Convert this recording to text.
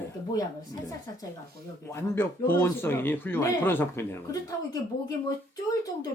이렇게 모양을 살짝 살짝 해갖고 여기. 완벽 요런 보온성이 훌륭한 그런 상품이 되는 거죠. 그렇다고 이게 목이 뭐 쪼일 정도로.